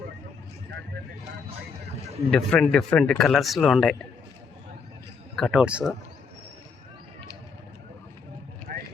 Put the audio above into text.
Different different కలర్స్లో ఉన్నాయి cutouts.